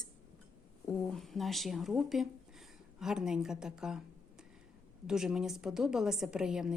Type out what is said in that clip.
У нашій групі. Гарненька така. Дуже мені сподобалася, приємний.